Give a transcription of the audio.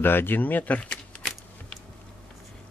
1 метр.